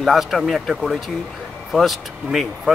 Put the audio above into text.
Last আমি একটা করেছি 1 মে।